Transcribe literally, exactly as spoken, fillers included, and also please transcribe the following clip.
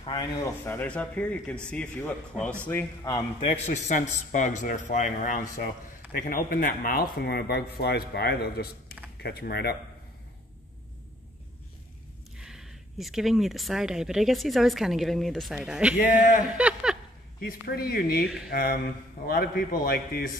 Tiny little feathers up here. You can see if you look closely. Um, they actually sense bugs that are flying around, so they can open that mouth, and when a bug flies by, they'll just catch them right up. He's giving me the side eye, but I guess he's always kind of giving me the side eye. Yeah, he's pretty unique. Um, a lot of people like these.